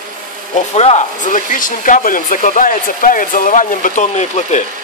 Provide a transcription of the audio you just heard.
Гофра з електричним кабелем закладається перед заливанням бетонної плити.